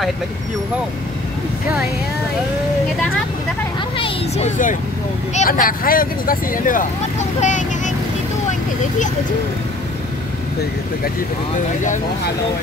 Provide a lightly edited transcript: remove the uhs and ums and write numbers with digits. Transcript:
Hết mấy chục triệu không? Trời ơi, người ta hát, người ta phải hát hay chứ. Ôi giời, em anh hát hay hơn cái tụi ca sĩ này nữa. Mất công thuê anh đi tour anh phải giới thiệu chứ. Từ cái gì phải từ từ.